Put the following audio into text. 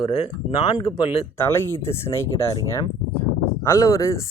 ஒரு 4 பல்லு தலையீத்து சினை கிடாரிங்க. நல்ல ஒரு